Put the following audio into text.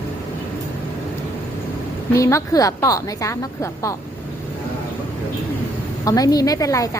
มีมะเขือเปราะไหมจ๊ะมะเขือเปราะ อ๋อไม่มีไม่เป็นไรจ้ะ